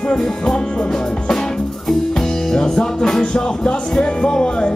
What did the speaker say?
Für die Front vielleicht. Er sagte sich auch, das geht vorbei.